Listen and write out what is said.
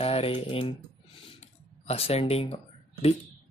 Array in ascending.